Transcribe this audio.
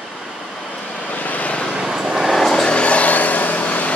(no speech)